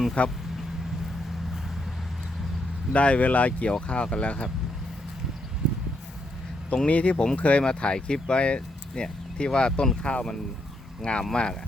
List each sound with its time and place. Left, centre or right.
0.2 s speech: left
2.9 s speech: left
6.8 s speech: left